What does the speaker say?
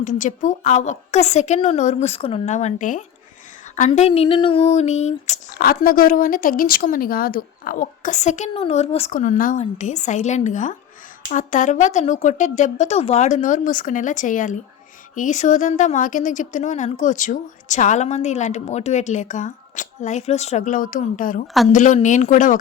ఉంటుంది చెప్పు? ఆ ఒక్క సెకండ్ నువ్వు నోరు మూసుకొని ఉన్నావంటే, అంటే నిన్ను నువ్వు నీ ఆత్మగౌరవాన్ని తగ్గించుకోమని కాదు. ఆ ఒక్క సెకండ్ నువ్వు నోరు మూసుకొని ఉన్నావంటే సైలెంట్గా, ఆ తర్వాత నువ్వు కొట్టే దెబ్బతో వాడు నోరు మూసుకునేలా చేయాలి. ఈ సోదంతా మాకెందుకు చెప్తున్నావు అని అనుకోవచ్చు. చాలామంది ఇలాంటి మోటివేట్ లేక లైఫ్లో స్ట్రగుల్ అవుతూ ఉంటారు. అందులో నేను కూడా.